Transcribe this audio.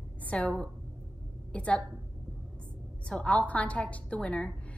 So it's up. So I'll contact the winner.